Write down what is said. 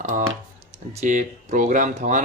જે પ્રોગ્રામ થવાના.